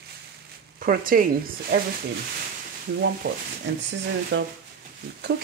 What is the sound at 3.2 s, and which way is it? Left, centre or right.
Speech, right.